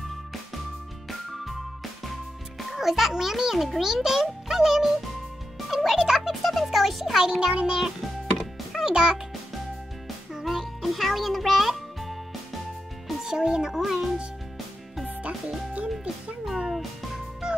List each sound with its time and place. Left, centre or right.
2.7 s a child's voice: centre
5.7 s music: centre
5.9 s music: centre
6.4 s a child's voice: centre
7.2 s a child's voice: centre
8.0 s music: centre
8.8 s a child's voice: centre
10.3 s music: centre
13.2 s a child's voice: centre
15.0 s music: right
16.4 s music: centre